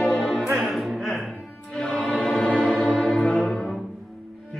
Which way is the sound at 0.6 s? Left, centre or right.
Centre.